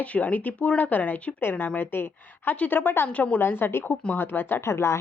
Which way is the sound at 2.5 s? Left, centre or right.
Left.